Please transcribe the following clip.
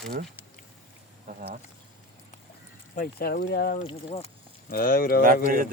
পয়সা উড়ে। হ্যাঁ, উড়ে।